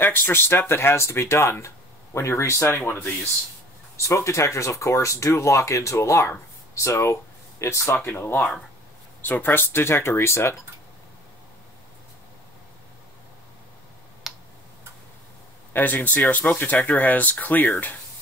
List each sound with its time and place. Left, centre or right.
0.0 s speech: left
7.9 s speech: left
14.2 s tick: centre
15.7 s speech: left